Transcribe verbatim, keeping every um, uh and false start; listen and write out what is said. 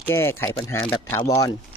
แก้ไขปัญหาแบบถาวร